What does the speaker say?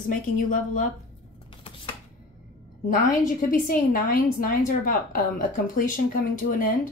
Is making you level up. Nines, you could be seeing nines. Nines are about a completion coming to an end.